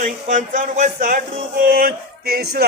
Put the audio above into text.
55 रुपये, 60 रुपये, 300.